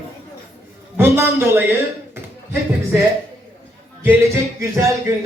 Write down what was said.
Bundan dolayı hepimize gelecek güzel günler.